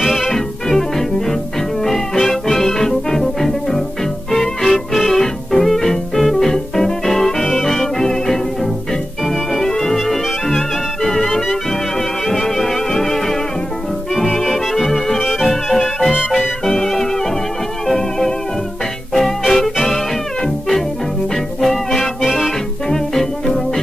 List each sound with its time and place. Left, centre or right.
0.0 s music: centre
15.1 s music: centre
15.4 s music: centre
22.2 s music: centre
22.8 s music: centre